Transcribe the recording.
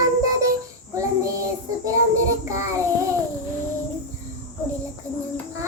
வந்ததே, குழந்தை இயேசு பிறந்திருக்காரே. குடில கொஞ்சம்.